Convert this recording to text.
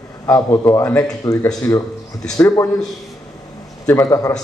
Από το ανέκλητο δικαστήριο της Τρίπολης και μεταφραστεί.